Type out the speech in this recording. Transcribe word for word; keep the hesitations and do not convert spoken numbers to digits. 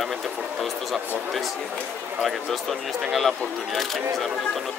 Por todos estos aportes para que todos estos niños tengan la oportunidad que quizás nosotros no.